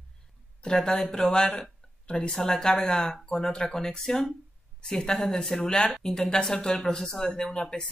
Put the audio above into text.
Trata de probar realizar la carga con otra conexión. Si estás desde el celular, intenta hacer todo el proceso desde una PC.